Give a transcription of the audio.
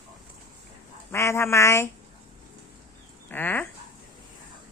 แม่ทำไม ฮะ